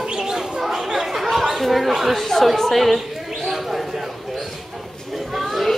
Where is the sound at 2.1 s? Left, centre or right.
Centre.